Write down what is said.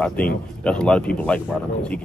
I think that's what a lot of people like about him because he can.